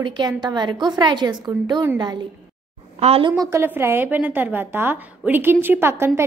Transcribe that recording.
ఉడికేంత వరకు ఫ్రై చేసుకుంటూ ఉండాలి. ఆలు ముక్కలు ఫ్రై అయిపోయిన తర్వాత ఉడికించి పక్కన.